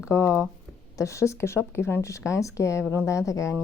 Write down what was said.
Te wszystkie szopki franciszkańskie wyglądają tak, a nie.